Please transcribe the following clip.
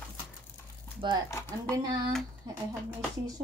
But I have my scissors.